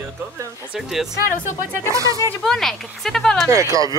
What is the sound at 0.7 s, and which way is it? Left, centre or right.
Speech, centre.